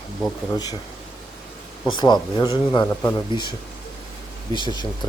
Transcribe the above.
Бо, коротше, послабли. Я вже не знаю, напевно, більше, ніж 3.